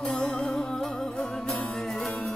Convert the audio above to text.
Var.